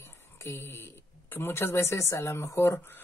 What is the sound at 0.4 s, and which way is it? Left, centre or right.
Speech, left.